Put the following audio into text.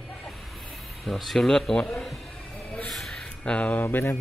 Rồi, siêu lướt đúng không ạ? Bên em.